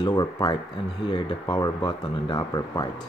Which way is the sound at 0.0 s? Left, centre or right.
Centre.